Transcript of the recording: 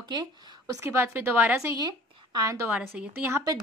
Okay, उसके बाद फिर दोबारा से ये एंड दोबारा से ये। तो यहाँ पे।